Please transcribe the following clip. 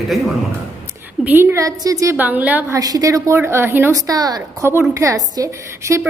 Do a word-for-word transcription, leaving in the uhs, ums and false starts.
এটাই আমার মনে হয়। ভিন রাজ্যে যে বাংলা ভাষীদের ওপর হেনস্থার খবর উঠে আসছে, সেই।